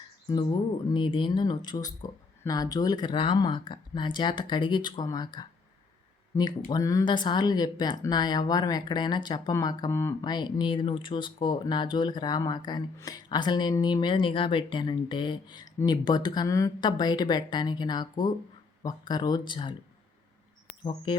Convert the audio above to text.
నువ్వు నీదేందో నువ్వు చూసుకో, నా జోలికి రామాక, నా చేత కడిగించుకోమాక. నీకు 100 సార్లు చెప్పా, నా వ్యవహారం ఎక్కడైనా చెప్పమాకమ్మాయి, నీది నువ్వు చూసుకో, నా జోలికి రామాక అని. అసలు నేను నీ మీద నిఘా పెట్టానంటే నీ బతుకంతా బయట పెట్టడానికి నాకు ఒక్కరోజు చాలు, ఒకే.